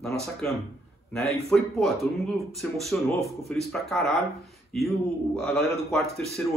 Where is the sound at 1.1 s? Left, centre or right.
Centre.